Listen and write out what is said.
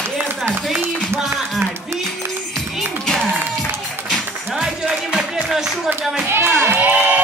И это 3, 2, 1, Инка! Давайте дадим отдельного шума для Ванька.